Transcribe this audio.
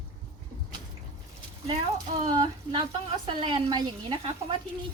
แล้วเราต้องเอาสแลนมาอย่างนี้นะคะ เพราะว่าที่นี่